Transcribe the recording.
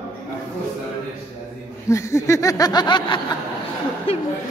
Of course, lazima.